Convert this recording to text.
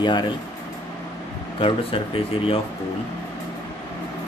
CRL, curved surface area of cone.